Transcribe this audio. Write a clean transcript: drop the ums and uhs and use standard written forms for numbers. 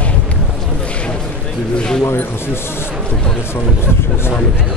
Ty věže mají asi 150 nebo 160 metrů.